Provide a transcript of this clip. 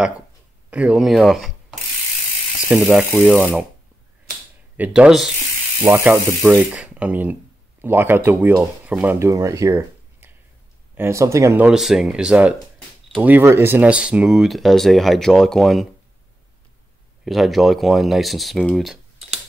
Here, let me spin the back wheel, and it does lock out the brake. I mean, lock out the wheel from what I'm doing right here. And something I'm noticing is that the lever isn't as smooth as a hydraulic one. Here's a hydraulic one, nice and smooth.